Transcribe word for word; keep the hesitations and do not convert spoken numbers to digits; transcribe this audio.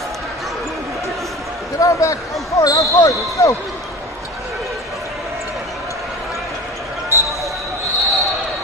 Get arm back, arm forward, arm forward. Let's go.